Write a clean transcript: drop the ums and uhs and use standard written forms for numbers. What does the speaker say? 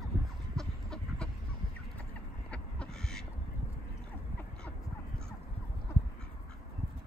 (no speech)